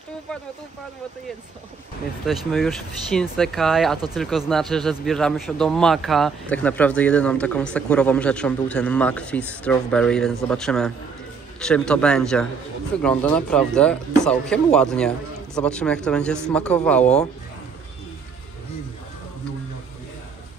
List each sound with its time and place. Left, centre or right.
2.2 s speech: centre
17.0 s speech: centre